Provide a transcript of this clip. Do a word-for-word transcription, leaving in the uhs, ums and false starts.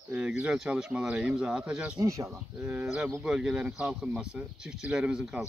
E, güzel çalışmalara imza atacağız. İnşallah. E, ve bu bölgelerin kalkınması, çiftçilerimizin kalkınması.